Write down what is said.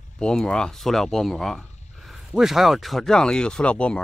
薄膜啊，塑料薄膜。为啥要扯这样的一个塑料薄膜？